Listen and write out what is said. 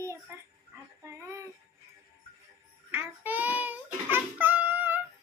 Apa? Apa? Apa? Apa?